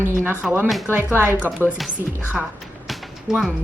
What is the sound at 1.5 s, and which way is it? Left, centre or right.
Speech, right.